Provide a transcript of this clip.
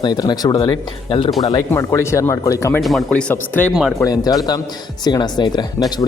ಸ್ನೇಹಿತರೆ, ನೆಕ್ಸ್ಟ್ ವಿಡಿಯೋದಲ್ಲಿ. ಎಲ್ಲರೂ ಕೂಡ ಲೈಕ್ ಮಾಡ್ಕೊಳ್ಳಿ, ಶೇರ್ ಮಾಡ್ಕೊಳ್ಳಿ, ಕಮೆಂಟ್ ಮಾಡ್ಕೊಳ್ಳಿ, ಸಬ್ಸ್ಕ್ರೈಬ್ ಮಾಡ್ಕೊಳ್ಳಿ ಅಂತ ಹೇಳ್ತಾ ಸಿಗೋಣ ಸ್ನೇಹಿತರೆ ನೆಕ್ಸ್ಟ್.